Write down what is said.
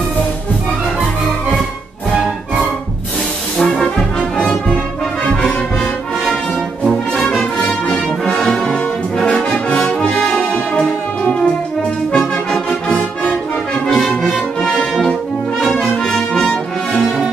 (no speech)